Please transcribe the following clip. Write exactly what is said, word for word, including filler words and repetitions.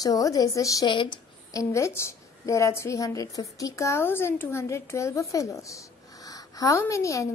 So there is a shed in which there are three hundred fifty cows and two hundred twelve buffaloes. How many animals?